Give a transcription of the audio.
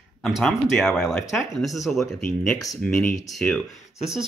I'm Tom from DIY Life Tech, and this is a look at the Nyx Mini 2. So this is